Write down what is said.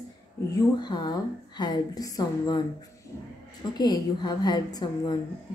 You have helped someone. Okay, you have helped someone.